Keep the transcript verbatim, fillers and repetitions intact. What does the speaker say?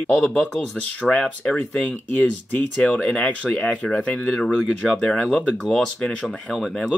All the buckles, the straps, everything is detailed and actually accurate. I think they did a really good job there, and I love the gloss finish on the helmet, man. Look